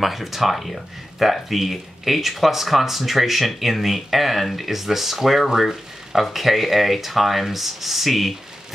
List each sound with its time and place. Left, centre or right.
0.0 s speech: centre